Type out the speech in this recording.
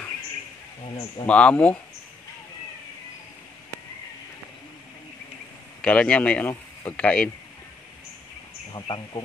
Maamo. Kala niya may ano, pagkain. Ang tangkong.